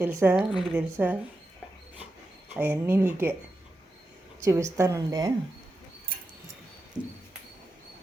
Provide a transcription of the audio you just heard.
తెలుసా నీకు? తెలుసా? అవన్నీ నీకే చూపిస్తానుండే.